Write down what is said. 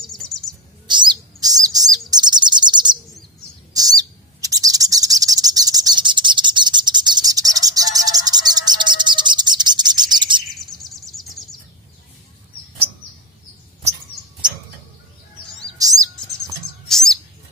(no speech)